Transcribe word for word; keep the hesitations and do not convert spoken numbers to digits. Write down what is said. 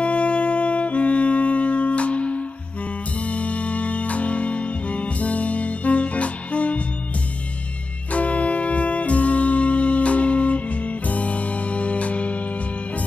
(no speech)